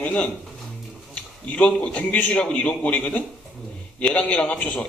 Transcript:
이런 등비수열하고는 이런 꼴이거든? 얘랑 얘랑 합쳐서.